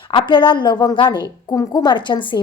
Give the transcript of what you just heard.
आपल्याला लवंगाने कुंकुमार्चन.